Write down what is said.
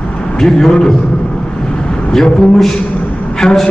Bir yöndür. Yapılmış her şey.